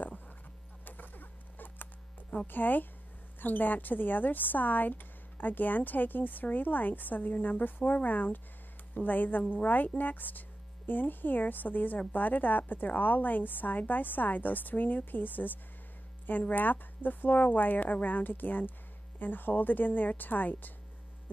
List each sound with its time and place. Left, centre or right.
0.8 s rodents: left
2.4 s speech: left